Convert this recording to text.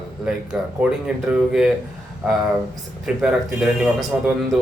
Like coding ಇಂಟರ್ವ್ಯೂಗೆ prepare ಆಗ್ತಿದ್ರೆ ನೀವು ಅಕಸ್ಮಾತ್ ಒಂದು.